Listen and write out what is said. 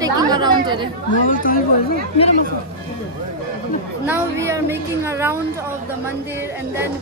Taking a round अरे। Now we are making a round of the mandir and then.